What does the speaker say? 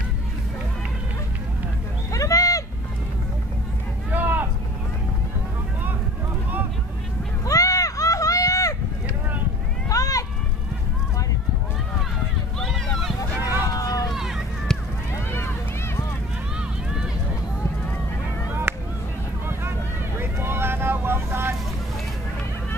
Hit him in! Job! Claire, oh, higher! Get around. Kai! Great ball, Anna. Well done.